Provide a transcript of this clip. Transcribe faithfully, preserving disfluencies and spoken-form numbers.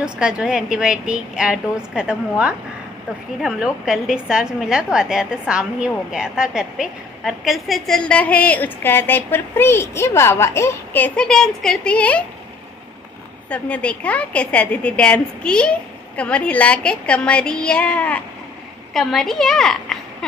उसका जो है एंटीबायोटिक डोज ख़त्म हुआ, तो फिर हम लोग कल डिस्चार्ज मिला, तो आते आते शाम ही हो गया था घर पे। और कल से चल रहा है उसका डायपर फ्री। ए बाबा ए कैसे डांस करती है, सबने देखा कैसे अदिति डांस की, कमर हिला के, कमरिया कमरिया।